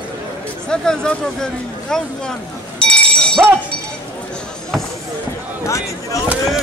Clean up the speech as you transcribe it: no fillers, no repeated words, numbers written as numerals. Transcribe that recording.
Seconds out of the ring, round one. Box!